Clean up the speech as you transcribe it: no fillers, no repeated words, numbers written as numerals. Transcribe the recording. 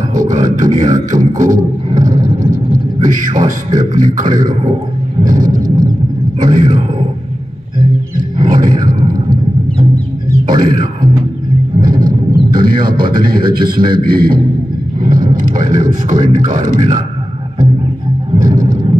होगा दुनिया तुमको, विश्वास पे अपने खड़े रहो, अड़े रहो, अड़े रहो, अड़े रहो। दुनिया बदली है जिसने भी, पहले उसको इनकार मिला।